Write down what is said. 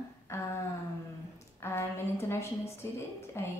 I'm an international student. I